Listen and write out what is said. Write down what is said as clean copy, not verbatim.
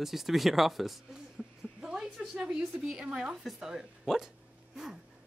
This used to be your office. The light switch never used to be in my office though. What? Yeah.